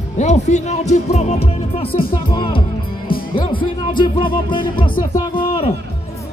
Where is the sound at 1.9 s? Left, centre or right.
Left.